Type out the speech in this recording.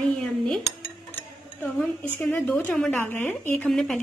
है हमने। तो अब हम इसके अंदर 2 चम्मच डाल रहे हैं, एक हमने पहले।